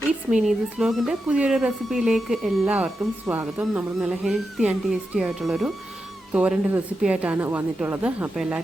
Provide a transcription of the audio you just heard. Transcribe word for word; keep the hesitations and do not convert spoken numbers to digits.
It's me Neethu's വ്ലോഗിന്റെ പുതിയൊരു റെസിപ്പിയിലേക്ക് എല്ലാവർക്കും സ്വാഗതം. നമ്മൾ നല്ല healthy and tasty ആയിട്ടുള്ളൊരു തോരന്റെ റെസിപ്പി ആയിട്ടാണ് വന്നിട്ടുള്ളത്. അപ്പോൾ എല്ലാ